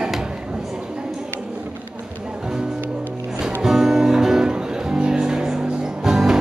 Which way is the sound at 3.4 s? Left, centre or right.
Centre.